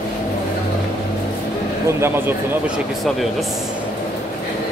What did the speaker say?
Bunda mazotunu bu şekilde salıyoruz.